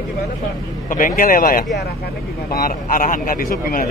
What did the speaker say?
Ke bengkel ya Pak ya? Arahan Kadishub gimana?